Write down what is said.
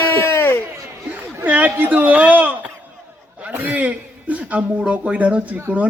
મેં કીધું, ઓ પાલી, આ મૂળો કોઈ દાડો ચીકણો.